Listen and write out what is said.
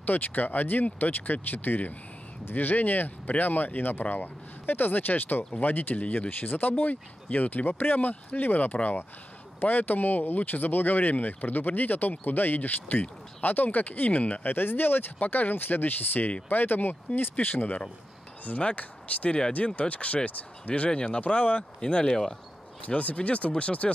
4.1.4. Движение прямо и направо. Это означает, что водители, едущие за тобой, едут либо прямо, либо направо. Поэтому лучше заблаговременно их предупредить о том, куда едешь ты. О том, как именно это сделать, покажем в следующей серии. Поэтому не спеши на дорогу. Знак 4.1.6. Движение направо и налево. Велосипедисту в большинстве